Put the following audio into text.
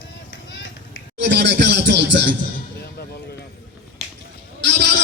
ওভারে খেলা চলছে। আবার।